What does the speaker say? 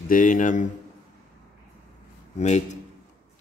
Denim met.